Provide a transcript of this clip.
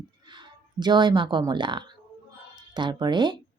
জয় মা কমলা। তারপরে।